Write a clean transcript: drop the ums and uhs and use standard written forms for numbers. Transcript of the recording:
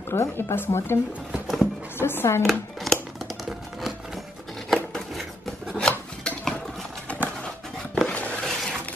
Откроем и посмотрим все сами.